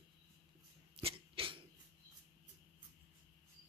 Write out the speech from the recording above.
(no speech)